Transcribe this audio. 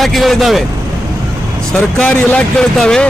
ಇಲಾಖೆಗಳಿದ್ದಾವೆ, ಸರ್ಕಾರಿ ಇಲಾಖೆಗಳಿದ್ದಾವೆ.